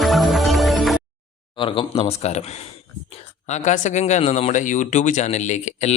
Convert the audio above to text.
എല്ലാവർക്കും നമസ്കാരം. ആകാശഗംഗ എന്ന നമ്മുടെ യൂട്യൂബ് ചാനലിലേക്ക്.